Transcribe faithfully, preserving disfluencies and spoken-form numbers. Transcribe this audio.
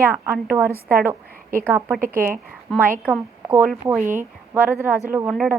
అంటూ అరుస్తాడు. ఇక అప్పటికే మైకం కోల్పోయి వరదరాజులు ఉండడం.